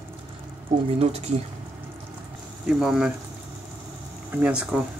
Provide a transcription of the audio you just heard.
Pół minutki i mamy mięsko.